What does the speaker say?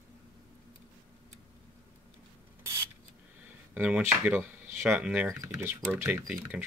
And then once you get a shot in there, you just rotate the